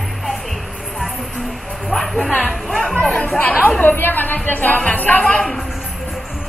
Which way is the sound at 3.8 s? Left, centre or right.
Left.